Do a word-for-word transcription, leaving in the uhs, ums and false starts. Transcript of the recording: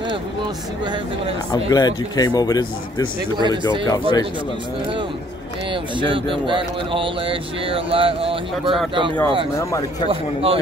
Yeah, we want to see what happens. I'm glad you came over. This is this is a really dope conversation. Damn, Suge been battling all last year a lot. Uh, he burnt out me off, man. I might have catch one. Oh,